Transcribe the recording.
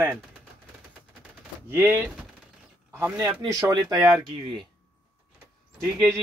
ये हमने अपनी शॉलें तैयार की हुई है, ठीक है जी।